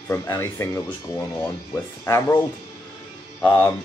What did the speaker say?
from anything that was going on with Emerald.